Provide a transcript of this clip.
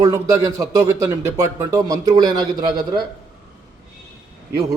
ನುಗ್ದಾಗ ಏನು ಸತ್ತೋಗಿತ್ತ ನಿಮ್ಮ ಡಿಪಾರ್ಟ್ಮೆಂಟು? ಮಂತ್ರಿಗಳು ಏನಾಗಿದ್ರು ಹಾಗಾದ್ರೆ? ಈ?